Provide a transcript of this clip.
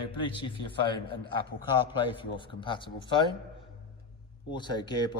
Bluetooth for your phone and Apple CarPlay if you're off compatible phone. Auto gearbox.